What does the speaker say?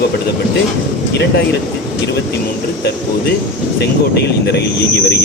அறிமுகப்படுத்தப்பட்டு 2023 தற்போது செங்கோட்டையில் இந்த ரயில் இயங்கி வருகிறது.